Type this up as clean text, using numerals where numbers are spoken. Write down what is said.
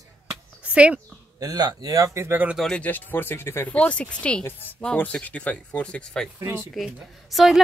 Same. ಎಲ್ಲ ಯಾವ piece ಬೇಕಾದ್ರೂ ತಗೊಳ್ಳಿ, just 465. 460. 465, 465. Okay, so ಇಲ್ಲ.